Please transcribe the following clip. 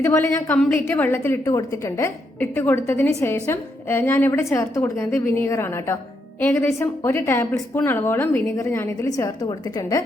ഇതുപോലെ ഞാൻ കംപ്ലീറ്റ് വെള്ളത്തിൽ ഇട്ട് കൊടുത്തിട്ടുണ്ട്. ഇട്ട് കൊടുത്തതിന് ശേഷം ഞാനിവിടെ ചേർത്ത് കൊടുക്കുന്നത് വിനീഗറാണ് കേട്ടോ. ഏകദേശം 1 ടേബിൾ സ്പൂൺ അളവോളം വിനീഗർ ഞാനിതിൽ ചേർത്ത് കൊടുത്തിട്ടുണ്ട്.